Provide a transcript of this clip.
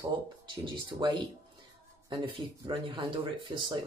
Top changes to white, and if you run your hand over it, it feels slightly